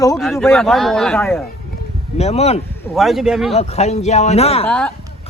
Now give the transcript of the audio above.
શું કીધું ભાઈ, અમારે મોડું થાય. મહેમાન. ઉભા રહેજો 2 મિનિટ. હવે ખાઈને જ્યાં હોય ના. તો.